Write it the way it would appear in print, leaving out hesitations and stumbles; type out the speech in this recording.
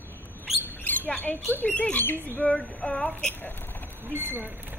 Yeah, and could you take this bird off? This one.